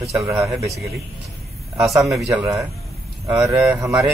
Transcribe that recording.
चल रहा है, बेसिकली आसाम में भी चल रहा है। और हमारे।